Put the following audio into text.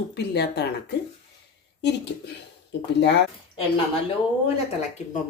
ഉപ്പില്ലാത്ത കണക്ക് ഇരിക്കും. ഉപ്പില്ല. എണ്ണ നല്ലപോലെ തിളയ്ക്കുമ്പം.